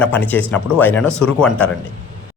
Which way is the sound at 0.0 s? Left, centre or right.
Centre.